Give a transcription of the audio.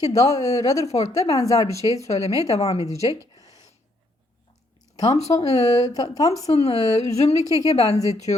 Ki Rutherford da benzer bir şey söylemeye devam edecek. Thomson üzümlü keke benzetiyor.